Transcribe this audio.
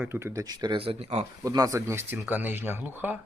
Тут іде 4 задні. А, одна задня стінка нижня глуха.